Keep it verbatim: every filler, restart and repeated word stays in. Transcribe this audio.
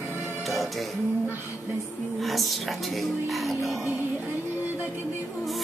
داده حسرت حلال.